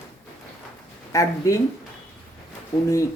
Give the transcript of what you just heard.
একদিন উনি